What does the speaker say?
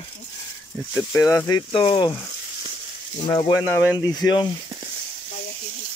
Este pedacito, una buena bendición.